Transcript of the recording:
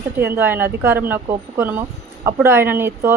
యందు ఆయన అధికారమునకు ఒప్పుకొనుము. అప్పుడు ఆయన నీ.